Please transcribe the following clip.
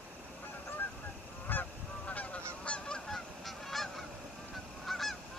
(no speech)